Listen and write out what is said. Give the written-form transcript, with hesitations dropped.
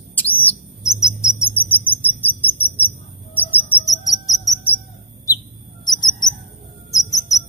(no speech)